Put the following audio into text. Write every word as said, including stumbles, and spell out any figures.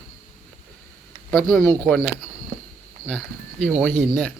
วัดห้วยมงคลเนี่ย นะที่หัวหินเนี่ย